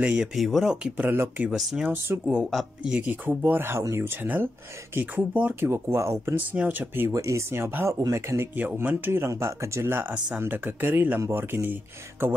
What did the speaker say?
Khublei ya phi waroh ki paralok kiwa sñiawsuk wow ap ya ki khubor ha uni u channel. Ki khubor kiwa kwah u pynsñiaw cha phi wa e sñiawbha u mechanic ya u Myntri Rangbah ka jylla Assam da ka kari Lamborghini, kawa